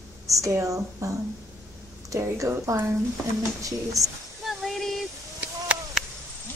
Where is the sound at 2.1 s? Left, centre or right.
Right.